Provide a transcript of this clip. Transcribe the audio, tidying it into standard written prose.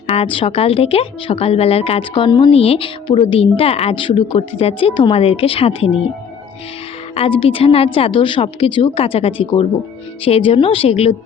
আজ সকাল থেকে সকালবেলার কাজকর্ম নিয়ে পুরো দিনটা আজ শুরু করতে যাচ্ছি তোমাদেরকে সাথে নিয়ে। আজ বিছানার চাদর সব কিছু কাছাকাছি করব, সেই জন্য সেগুলো।